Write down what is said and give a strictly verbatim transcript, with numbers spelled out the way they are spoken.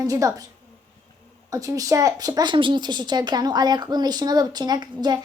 Będzie dobrze. Oczywiście, przepraszam, że nie słyszycie ekranu, ale jak oglądaliście nowy odcinek, gdzie